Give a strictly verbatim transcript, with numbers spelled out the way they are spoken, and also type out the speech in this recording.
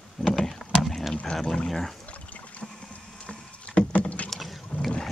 Anyway, I'm hand paddling here. Gonna